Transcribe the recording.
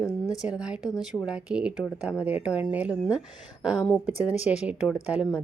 ഒന്ന് ചെറുതായിട്ടൊന്ന് ചൂടാക്കി ഇട്ട് കൊടുത്താൽ മതി കേട്ടോ. എണ്ണയിലൊന്ന് മൂപ്പിച്ചതിന് ശേഷം ഇട്ട് കൊടുത്താലും മതി.